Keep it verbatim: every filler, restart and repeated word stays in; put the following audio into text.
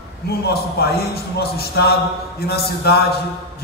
No nosso país, no nosso estado e na cidade de